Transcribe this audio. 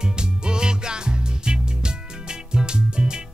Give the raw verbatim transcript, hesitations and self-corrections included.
Oh gosh.